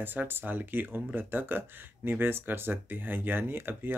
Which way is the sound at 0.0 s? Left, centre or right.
Right.